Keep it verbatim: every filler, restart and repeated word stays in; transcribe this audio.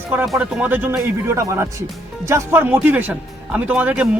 করার পরে তোমাদের জন্য এই ভিডিওটা বানাচ্ছি, just for motivation. আমি তোমাদেরকে।